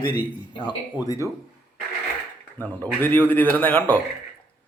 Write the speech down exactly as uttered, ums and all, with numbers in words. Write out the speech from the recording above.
ഉതിരി, ആ ഉതിരു എന്നാണുണ്ടോ? ഉതിരി ഉതിരി വരുന്നേ കണ്ടോ?